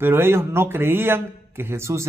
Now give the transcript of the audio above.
Pero ellos no creían que Jesús